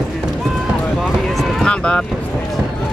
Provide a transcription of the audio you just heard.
Come on, Bob.